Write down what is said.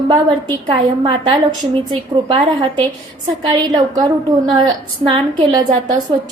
कुटुंबावरती कायम माता लक्ष्मीची कृपा राहते. सकाळी लवकर उठून स्नान केलं जातं, स्वच्छ.